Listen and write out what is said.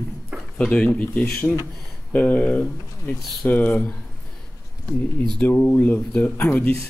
For the invitation. It's the role of this.